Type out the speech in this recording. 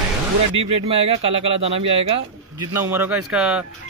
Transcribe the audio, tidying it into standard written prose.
पूरा deep red में आएगा, काला काला दाना भी आएगा। जितना उम्र होगा इसका।